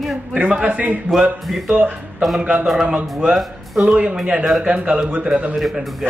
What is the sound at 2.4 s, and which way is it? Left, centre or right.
A man's voice, right.